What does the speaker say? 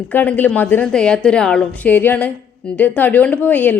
എനിക്കാണെങ്കിൽ മധുരം തയ്യാത്തൊരാളും. ശരിയാണ്, എന്റെ തടി കൊണ്ട് പോയല്ലോ.